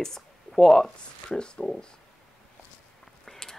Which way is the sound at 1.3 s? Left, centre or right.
Left.